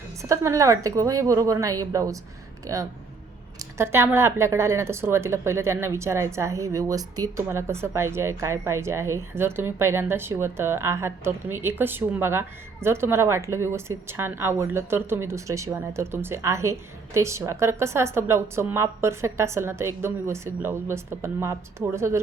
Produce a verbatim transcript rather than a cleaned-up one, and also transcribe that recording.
सतत मनाला वाटतं की बाबा हे बरोबर नाही आहे ब्लाऊज. तर त्यामुळे आपल्याकडे आले ना तर सुरुवातीला पहिलं त्यांना विचारायचं आहे व्यवस्थित तुम्हाला कसं पाहिजे आहे, काय पाहिजे आहे. जर तुम्ही पहिल्यांदा शिवत आहात तर तुम्ही एकच शिवून बघा. जर तुम्हाला वाटलं व्यवस्थित छान आवडलं तर तुम्ही दुसरं शिवा, नाही तर तुमचे आहे तेच शिवा. कारण कसं असतं, ब्लाऊजचं माप परफेक्ट असेल ना तर एकदम व्यवस्थित ब्लाऊज बसतं, पण माप थोडंसं जरी.